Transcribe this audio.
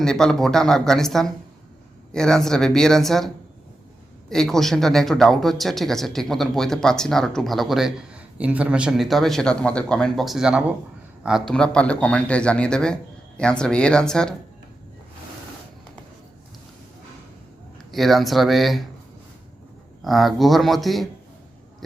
নেপাল, ভুটান, আফগানিস্তান। এর অ্যান্সার হবে বি এর অ্যান্সার। এই কোশ্চেনটা নিয়ে একটু ডাউট হচ্ছে, ঠিক আছে, ঠিক মতন বইতে পাচ্ছি না, আর একটু ভালো করে ইনফরমেশান নিতে হবে, সেটা তোমাদের কমেন্ট বক্সে জানাবো, আর তোমরা পারলে কমেন্টে জানিয়ে দেবে। অ্যান্সার হবে এর অ্যান্সার। এর অ্যান্সার হবে গুহরমতি।